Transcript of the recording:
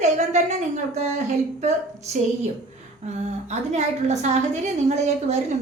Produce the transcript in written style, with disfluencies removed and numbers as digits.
ദൈവം തന്നെ നിങ്ങൾക്ക് ഹെൽപ്പ് ചെയ്യും. അതിനായിട്ടുള്ള സാഹചര്യം നിങ്ങളിലേക്ക് വരുന്നുണ്ട്.